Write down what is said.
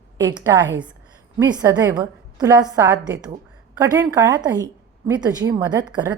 एकटा आहेस. मी सदैव तुला साथ देतो. कठीण काळातही मी तुझी मदत करत.